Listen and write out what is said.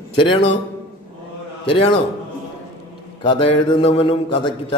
ശരിയാണോ? ശരിയാണോ? കഥ എഴുതുന്നവനും കഥയ്ക്ക്.